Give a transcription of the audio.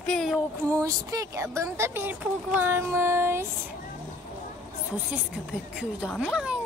Bir yokmuş, Pek adında bir pug varmış. Sosis köpek kürdanla aynı.